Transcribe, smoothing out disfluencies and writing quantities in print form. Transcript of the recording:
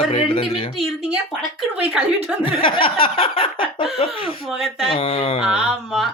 ஒரு 2 மினிட் இருந்தீங்க, படக்குன்னு போய் கழுவிட்டு வந்துருவேன் முகத்தை. ஆமா.